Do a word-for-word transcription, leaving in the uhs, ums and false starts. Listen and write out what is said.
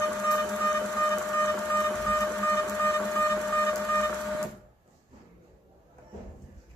(no speech)